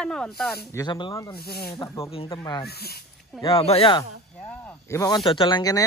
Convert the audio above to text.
Nonton. Ya sambil nonton di sini tak booking tempat. Ya, Mbak ya. Ya. Ibu kon dodol nang kene.